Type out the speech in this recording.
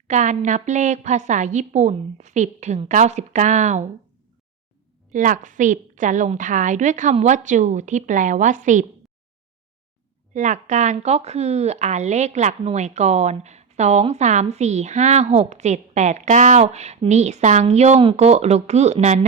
การนับเลขภาษาญี่ปุ่น 10 ถึง 99 หลักสิบจะลงท้ายด้วยคำว่าจูที่แปลว่า10หลักการก็คืออ่านเลขหลักหน่วยก่อน 2 3 4 5 6 7 8 9 2 3 4 5 6 7 8 9